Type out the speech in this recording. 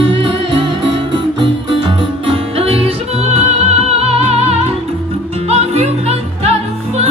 Lisboa ouviu cantar o